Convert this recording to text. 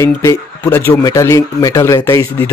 पे पूरा जो मेटल रहता है इस।